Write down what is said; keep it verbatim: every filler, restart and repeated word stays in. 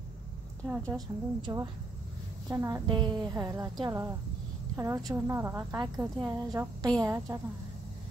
Cho cho sẵn luôn chúa cho nó để hở là cho là cho nó cho nó là cái cơ thế rất kia cho nó.